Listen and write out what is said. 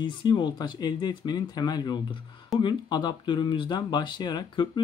DC voltaj elde etmenin temel yoludur. Bugün adaptörümüzden başlayarak köprü